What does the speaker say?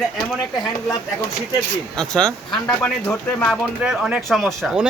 এমন একটা hand gloves, এখন শীতের দিন, আচ্ছা, ঠান্ডা পানি ধরতে মা বোনদের অনেক সমস্যা।